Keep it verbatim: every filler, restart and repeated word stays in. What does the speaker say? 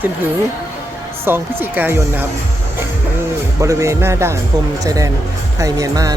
จนถึง สอง พฤศจิกายนนะครับ นี่บริเวณหน้าด่านพรมชายแดนไทยเมียนมา